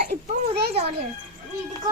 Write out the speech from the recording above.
ഇപ്പൊ പുതിയ ജോലിയാണ്.